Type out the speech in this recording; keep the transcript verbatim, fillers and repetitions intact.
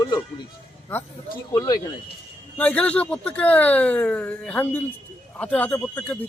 করলো পুলিশ? হ্যাঁ। কি করলো এখানে? না, এখানে শুধু প্রত্যেককে হ্যান্ডবিল হাতে হাতে প্রত্যেককে।